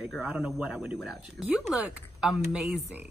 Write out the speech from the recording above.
Girl, I don't know what I would do without you. You look amazing.